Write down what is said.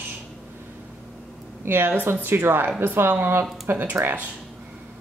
Yeah, this one's too dry. This one I'm gonna put in the trash.